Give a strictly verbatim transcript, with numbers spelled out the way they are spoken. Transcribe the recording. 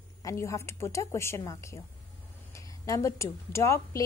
And you have to put a question mark here. Number two, dog play.